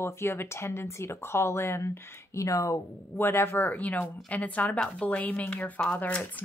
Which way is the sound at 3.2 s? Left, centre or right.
Left.